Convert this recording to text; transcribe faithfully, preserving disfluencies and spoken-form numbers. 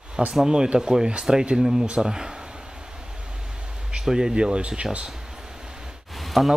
Основной такой строительный мусор. Что я делаю сейчас? А на